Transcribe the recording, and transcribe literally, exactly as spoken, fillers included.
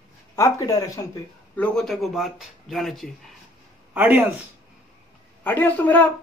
आपके डायरेक्शन पे लोगों तक वो बात जाना चाहिए। ऑडियंस ऑडियंस तो मेरा।